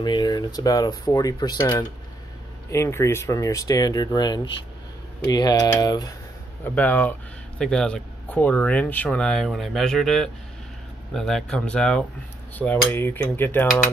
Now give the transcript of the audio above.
And it's about a 40% increase from your standard wrench. We have about, I think that was a quarter inch when I measured it. Now that comes out, so that way you can get down.